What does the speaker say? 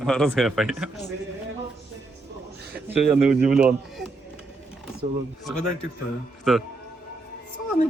Розгепай. Що я не удивлен. Згадайте, хто я. Хто? Соник.